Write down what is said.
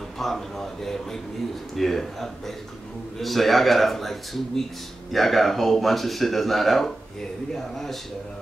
Apartment all day and make music. Yeah. I basically moved in So y'all got for like 2 weeks. Y'all got a whole bunch of shit that's not out? Yeah, we got a lot of shit out.